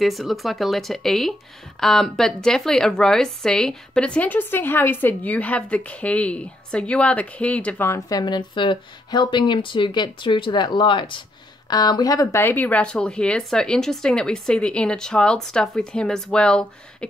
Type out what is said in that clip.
This, it looks like a letter E, but definitely a rose, see. But it's interesting how he said you have the key. So you are the key, Divine Feminine, for helping him to get through to that light. We have a baby rattle here, so interesting that we see the inner child stuff with him as well. It